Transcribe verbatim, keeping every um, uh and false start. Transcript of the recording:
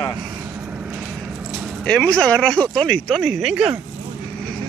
Hemos agarrado, Tony, Tony, venga.